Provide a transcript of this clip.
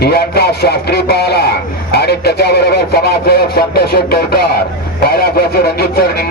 यांचा शास्त्री पाहिला आणि त्याच्याबरोबर समाजसेवक संतोष तोडकर, कैलासवासी रणजित सर.